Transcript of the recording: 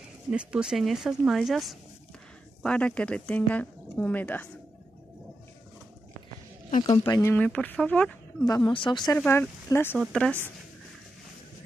Les puse en esas mallas para que retengan humedad. Acompáñenme por favor, vamos a observar las otras.